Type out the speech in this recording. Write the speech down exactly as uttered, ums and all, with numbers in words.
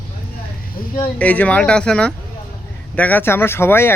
এই যে মালটা আছে না, দেখা যাচ্ছে আমরা সবাই।